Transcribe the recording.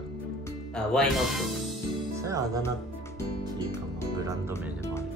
あ、 Why not。それはあだ名っていうか、まあブランド名でもある。